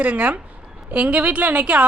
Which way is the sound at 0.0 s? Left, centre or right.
Right.